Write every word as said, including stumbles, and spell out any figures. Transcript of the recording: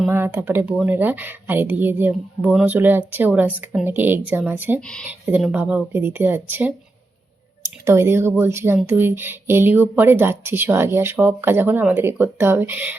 মা, তারপরে বোনেরা। আর এদিকে যে বোনও চলে যাচ্ছে, ওর আজকে নাকি এক্সাম আছে, সেজন্য বাবা ওকে দিতে যাচ্ছে। তো এদিকে ওকে বলছিলাম তুই এলিও পরে যাচ্ছিসও আগে, আর সব কাজ এখন আমাদেরকে করতে হবে।